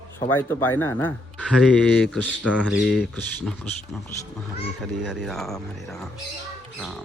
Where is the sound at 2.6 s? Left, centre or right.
Left.